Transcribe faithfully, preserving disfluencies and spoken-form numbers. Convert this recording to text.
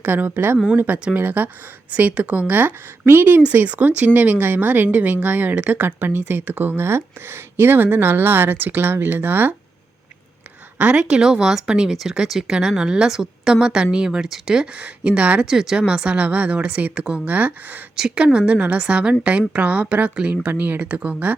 கருவேப்பிலை, மூணு பச்சை மிளகாய் சேர்த்துக்கோங்க. மீடியம் சைஸ்க்கும் சின்ன வெங்காயமாக ரெண்டு வெங்காயம் எடுத்து கட் பண்ணி சேர்த்துக்கோங்க. இதை வந்து நல்லா அரைச்சிக்கலாம் விழுதா. அரை கிலோ வாஷ் பண்ணி வச்சுருக்க சிக்கனை நல்லா சுத்தமாக தண்ணியை வடிச்சிட்டு இந்த அரைச்சி வச்ச மசாலாவை அதோட சேர்த்துக்கோங்க. சிக்கன் வந்து நல்லா செவன் டைம் ப்ராப்பராக க்ளீன் பண்ணி எடுத்துக்கோங்க.